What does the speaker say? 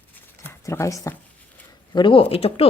자, 들어가 있어. 그리고 이쪽도.